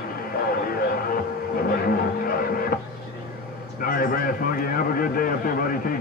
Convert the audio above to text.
All right, Brass Monkey, have a good day up there, buddy. Take